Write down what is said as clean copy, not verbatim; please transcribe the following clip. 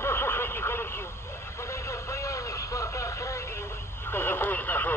Послушайте коллектив. Подойдет паяльник, Спартак, тройка и закроет нашу.